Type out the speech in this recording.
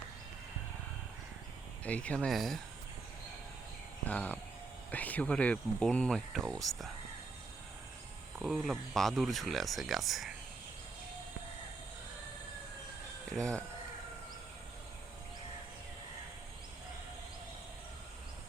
এইখানে একেবারে বন্য একটা অবস্থা। কতগুলো বাদুড় ঝুলে আছে গাছে। এরা।